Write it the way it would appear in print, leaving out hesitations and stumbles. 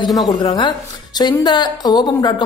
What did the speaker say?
அதிகமாக கொடுக்குறாங்க. ஸோ இந்த opam.com.